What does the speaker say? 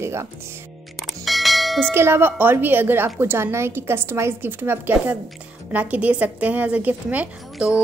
उसके अलावा और भी अगर आपको जानना है कि कस्टमाइज गिफ्ट में आप क्या क्या बना के दे सकते हैं as a gift में, तो।